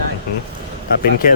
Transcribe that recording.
ถ้าเป็นแค่